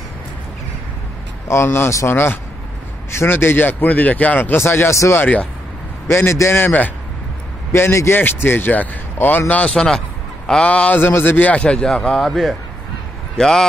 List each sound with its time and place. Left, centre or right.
1.5 s speech: left
4.6 s speech: left
5.2 s speech: left
6.0 s a man's voice: left
7.7 s speech: left
8.2 s speech: left
9.8 s a sound: centre
10.7 s speech: left
11.0 s speech: left
11.6 s a man's voice: centre